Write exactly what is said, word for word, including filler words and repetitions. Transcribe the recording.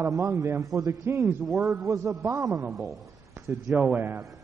Among them, for the king's word was abominable to Joab.